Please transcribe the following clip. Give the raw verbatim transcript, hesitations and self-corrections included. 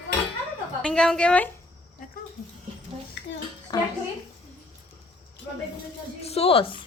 કામ કહેવાય સોસ.